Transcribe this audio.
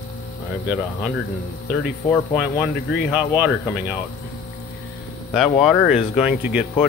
I've got 134.1 degree hot water coming out. That water is going to get put